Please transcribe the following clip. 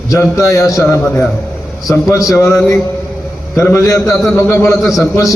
जनता या शहरामध्ये आहे. संपत शेवाळांनी खरं म्हणजे आता लोक बोलायचं संपत.